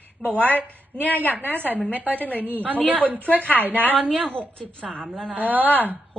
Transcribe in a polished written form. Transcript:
บอกว่าเนี่ยอยากหน้าใสเหมือนแม่ต้อยจังเลยนี่ ตอนเนี้ย เขาเป็นคนช่วยขายนะ ตอนเนี้ย63แล้วนะ เออ